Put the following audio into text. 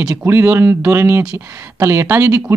20 ধরে নিয়েছি। তাহলে এটা যদি 20।